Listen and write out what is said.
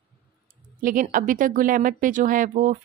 लेकिन अभी तक गुल अहमद पे जो है वो।